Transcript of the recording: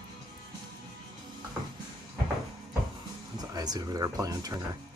That's Isaac over there playing Turner.